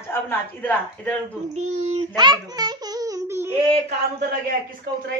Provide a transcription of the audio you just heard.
अब नाच, इधर आ, इधर तू। ए कान उधर लग गया, किसका उतरा?